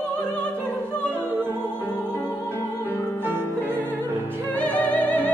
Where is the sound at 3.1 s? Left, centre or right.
Right.